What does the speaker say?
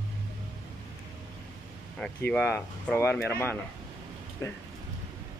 Aquí va a probar mi hermano.